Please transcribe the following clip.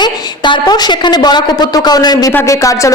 তারপর সেখানে বরাক উপত্যকা উন্নয়ন বিভাগের কার্যালয়।